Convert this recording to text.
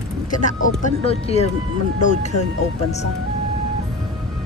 គេដាក់ open ដូចជាមិនដូចឃើញ open សោះ។